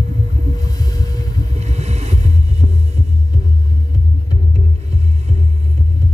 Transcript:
(no speech)